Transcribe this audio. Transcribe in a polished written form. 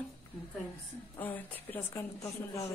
Kaynasın. Evet, biraz kaynadıktan sonra ilave.